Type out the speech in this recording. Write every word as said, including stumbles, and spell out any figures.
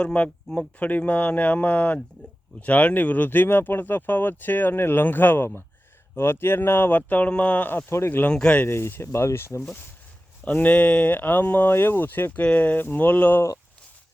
મગફળીમાં અને આમાં ઝાડની વૃદ્ધિમાં પણ તફાવત છે અને લંઘાવામાં. અત્યારના વાતાવરણમાં આ થોડીક લંઘાઈ રહી છે બાવીસ નંબર. અને આમ એવું છે કે મોલ.